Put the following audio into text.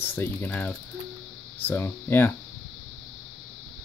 That you can have. So, yeah.